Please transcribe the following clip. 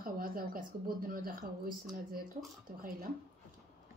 খাওয়া যাউক, আজকে বহুত দিন বাদে খাওয়া অইছে না যেহেতু, তো খাইলাম।